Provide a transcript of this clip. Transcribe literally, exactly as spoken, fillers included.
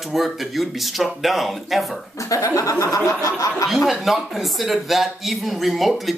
To work that you'd be struck down, ever. You had not considered that even remotely.